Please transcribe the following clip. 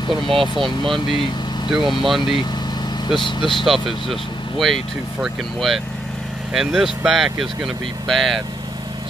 Put them off on Monday, do them Monday. This stuff is just way too freaking wet. And this back is going to be bad.